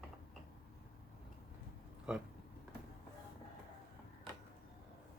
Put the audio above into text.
กด